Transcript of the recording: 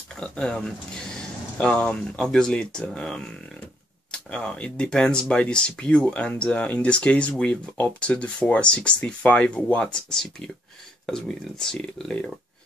Obviously, it depends by the CPU, and in this case we've opted for a 65 watt CPU, as we'll see later.